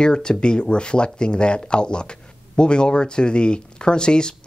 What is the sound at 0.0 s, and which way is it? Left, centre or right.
Speech, centre.